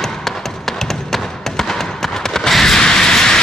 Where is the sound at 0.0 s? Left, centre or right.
Centre.